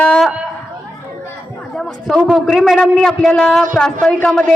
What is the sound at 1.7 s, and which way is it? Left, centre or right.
A man's voice, centre.